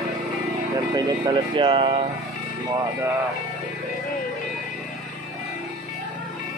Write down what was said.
Yan pa yung tilapia. Semua ada.